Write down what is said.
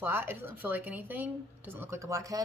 Flat, it doesn't feel like anything. Doesn't look like a blackhead.